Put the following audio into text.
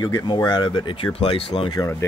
You'll get more out of it at your place as long as you're on a